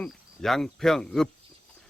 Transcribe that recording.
양평읍.